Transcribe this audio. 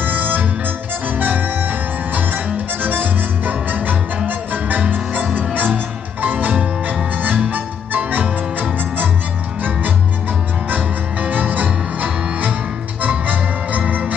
(no speech)